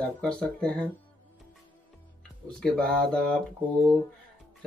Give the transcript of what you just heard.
आप कर सकते हैं। उसके बाद आपको।